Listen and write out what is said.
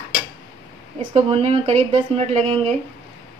इसको भूनने में करीब 10 मिनट लगेंगे।